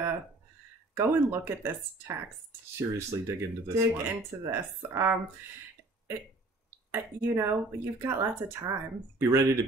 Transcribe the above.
Go and look at this text. Seriously, dig into this one. Dig into this. You know, you've got lots of time. Be ready to